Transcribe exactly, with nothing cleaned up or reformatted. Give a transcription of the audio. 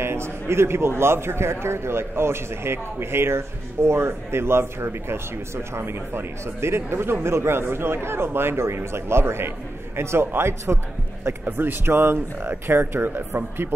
Either people loved her character, they're like, oh, she's a hick, we hate her, or they loved her because she was so charming and funny. So they didn't. There was no middle ground. There was no like, I don't mind Doreen. It was like love or hate. And so I took like a really strong uh, character from people.